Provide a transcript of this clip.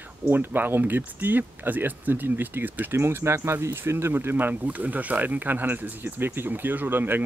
Und warum gibt es die? Also erstens sind die ein wichtiges Bestimmungsmerkmal, wie ich finde, mit dem man gut unterscheiden kann, handelt es sich jetzt wirklich um Kirsche oder um